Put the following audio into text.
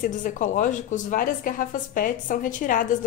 Resíduos ecológicos, várias garrafas PET são retiradas do